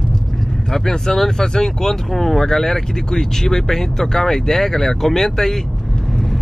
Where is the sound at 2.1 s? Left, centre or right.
Centre.